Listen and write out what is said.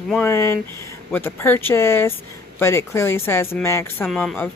One with the purchase, but it clearly says maximum of